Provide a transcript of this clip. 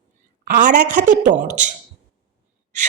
আর এক হাতে টর্চ।